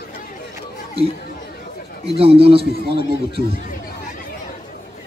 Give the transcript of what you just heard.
I dan danas smo, hvala Bogu, tu.